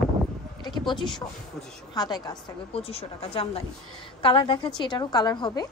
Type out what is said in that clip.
এটা কি 2500? 2500। হাতায় কাজ থাকবে, 2500 টাকা জামদানি। কালার দেখাচ্ছি, এটারও কালার হবে।